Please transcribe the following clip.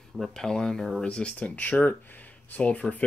Repellent or resistant shirt. Sold for